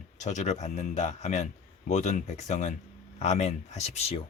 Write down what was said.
저주를 받는다 하면 모든 백성은 아멘 하십시오.